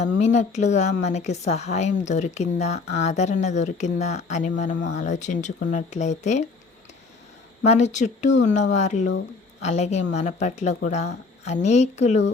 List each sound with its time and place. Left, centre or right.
0.0 s speech: left
7.6 s a woman's voice: left